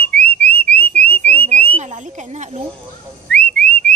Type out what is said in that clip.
بصوا تحس الرسمة اللي عليه كأنها قلوب.